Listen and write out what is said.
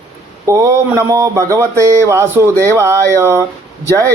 ओम नमो भगवते वासुदेवाय. जय.